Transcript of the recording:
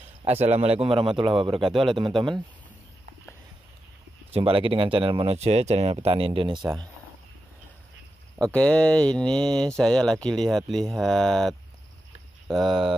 Assalamualaikum warahmatullahi wabarakatuh. Halo teman-teman, jumpa lagi dengan channel Monojoyo, channel petani Indonesia. Oke, ini saya lagi lihat-lihat.